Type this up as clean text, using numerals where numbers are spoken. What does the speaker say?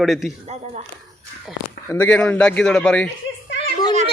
എവിടെ എത്തി? എന്തൊക്കെയാ ഞങ്ങൾ ഉണ്ടാക്കിയത് ഇവിടെ പറയും.